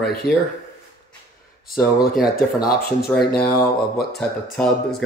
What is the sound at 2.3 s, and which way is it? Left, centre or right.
Speech, left.